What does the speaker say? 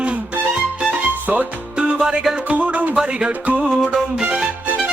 சொத்து வரிகள் கூடும், வரிகள் கூடும்.